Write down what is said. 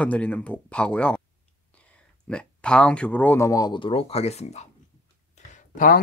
추천드리는 바고요. 네, 다음 큐브로 넘어가 보도록 하겠습니다. 다음.